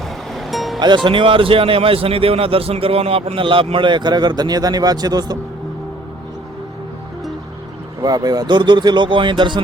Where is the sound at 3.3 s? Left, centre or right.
Right.